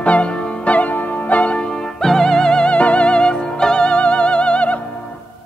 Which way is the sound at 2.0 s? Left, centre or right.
Centre.